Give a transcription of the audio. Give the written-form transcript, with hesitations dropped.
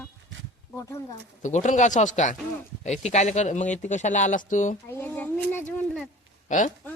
गोठणगाव. तू गोठणगावचा आहेस का? येती काय कर मग, येती कशाला आलास तू? मी म्हणलं. अ?